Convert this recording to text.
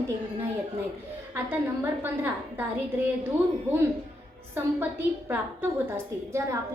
ते विघ्न येत नाहीत. आता नंबर 15, दारिद्र्य दूर होऊन संपत्ती प्राप्त होत असते. जर आपल्या